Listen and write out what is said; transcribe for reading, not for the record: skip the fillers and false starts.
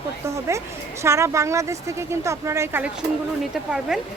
করতে হবে। সারা বাংলাদেশ থেকে কিন্তু আপনারা এই কালেকশনগুলো নিতে পারবেন।